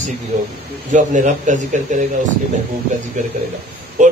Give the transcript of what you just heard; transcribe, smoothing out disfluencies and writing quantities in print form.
भी होगी। जो अपने रब का जिक्र करेगा उसके महबूब का जिक्र करेगा। और।